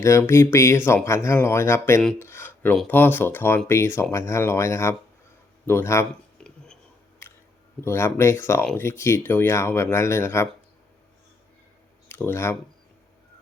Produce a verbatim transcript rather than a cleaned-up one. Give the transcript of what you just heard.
เดิมพี่ปี สองพันห้าร้อย นะครับ เป็นหลวงพ่อโสธรปี สองพันห้าร้อย นะครับ ดูครับ ดูครับเลขสองที่ขีดยาวๆแบบนั้นเลยนะครับ ดูนะครับ